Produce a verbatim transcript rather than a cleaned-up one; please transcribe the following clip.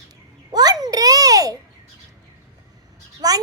ஒன்று.